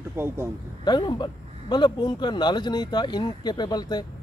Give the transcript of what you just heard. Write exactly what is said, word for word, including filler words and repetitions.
टपाऊ काम। मतलब उनका नॉलेज नहीं था, इनकेपेबल थे।